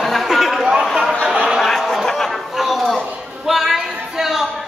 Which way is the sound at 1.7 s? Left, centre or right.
Centre.